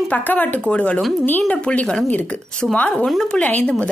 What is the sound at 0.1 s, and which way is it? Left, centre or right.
Speech, left.